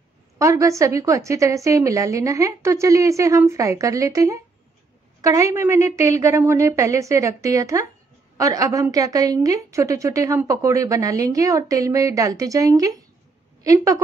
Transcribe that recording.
और बस सभी को अच्छी तरह से मिला लेना है। तो चलिए इसे हम फ्राई कर लेते हैं। कढ़ाई में मैंने तेल गर्म होने पहले से रख दिया था और अब हम क्या करेंगे, छोटे छोटे हम पकोड़े बना लेंगे और तेल में डालते जाएंगे। इन पकोड़े।